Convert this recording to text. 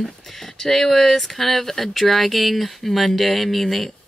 Today was kind of a dragging Monday. I mean, they